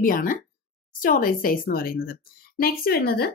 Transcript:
ആണ് storage size എന്ന് പറയുന്നത്. നെക്സ്റ്റ് വരുന്നത്.